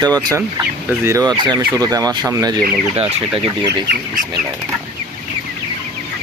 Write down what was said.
দেখতে পাচ্ছেন এটা জিরো আছে। আমি শুরুতে আমার সামনে যে মুরগিটা আছে সেটাকে দিয়ে দেখি। বিসমিল্লাহ।